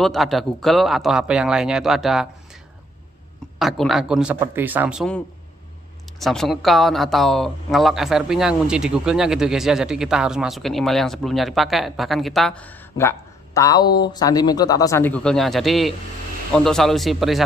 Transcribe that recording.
Ada Google atau HP yang lainnya itu ada akun-akun seperti Samsung account atau nge-lock FRP-nya, ngunci di Google-nya gitu guys ya. Jadi kita harus masukin email yang sebelumnya dipakai, bahkan kita nggak tahu sandi Mi Cloud atau sandi Google-nya. Jadi untuk solusi preset.